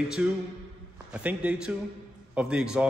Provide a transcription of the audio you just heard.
Day two, I think day two of the exhaust.